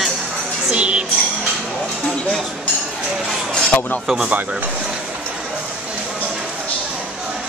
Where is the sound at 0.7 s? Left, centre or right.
Right.